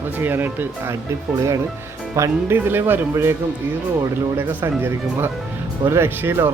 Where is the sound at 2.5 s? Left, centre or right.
Right.